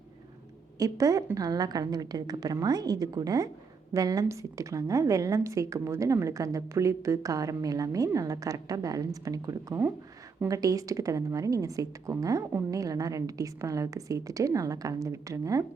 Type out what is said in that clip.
இப்போ நல்லா கலந்து விட்டதுக்கப்புறமா இது கூட வெல்லம் சேர்த்துக்கலாங்க. வெல்லம் சேர்க்கும் போது நம்மளுக்கு அந்த புளிப்பு காரம் எல்லாமே நல்லா கரெக்டாக பேலன்ஸ் பண்ணி கொடுக்கும். உங்கள் டேஸ்ட்டுக்கு தகுந்த மாதிரி நீங்கள் சேர்த்துக்கோங்க. 1 இல்லைனா 2 டீஸ்பூன் அளவுக்கு சேர்த்துட்டு நல்லா கலந்து விட்டுருங்க.